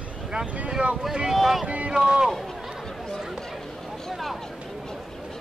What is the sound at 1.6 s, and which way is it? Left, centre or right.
Speech, right.